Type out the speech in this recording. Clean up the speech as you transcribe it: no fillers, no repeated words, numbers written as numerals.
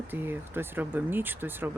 І хтось робив ніч, хтось робив.